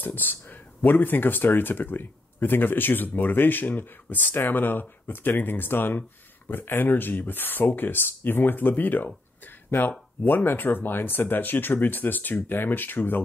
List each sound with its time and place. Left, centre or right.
0.0 s speech: left